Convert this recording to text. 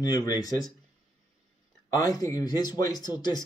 New releases. I think if this waits till